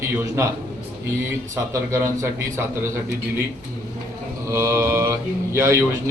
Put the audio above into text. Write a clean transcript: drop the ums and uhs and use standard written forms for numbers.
योजना ही सातारकरांसाठी, साताऱ्यासाठी दिली. या योजने.